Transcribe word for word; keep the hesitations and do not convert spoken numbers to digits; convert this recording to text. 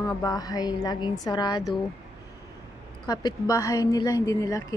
Mga bahay laging sarado. Kapitbahay nila hindi nila.